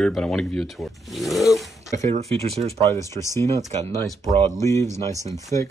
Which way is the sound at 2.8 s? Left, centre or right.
Centre.